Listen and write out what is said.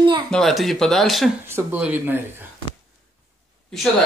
Давай, отойди подальше, чтобы было видно Эрика. Еще дальше.